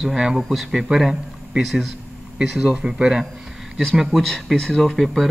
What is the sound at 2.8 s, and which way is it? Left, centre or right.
Speech, centre.